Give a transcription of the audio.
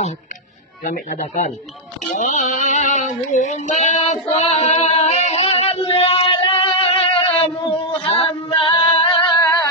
Kami katakan. Allahumma shalli ala Muhammad.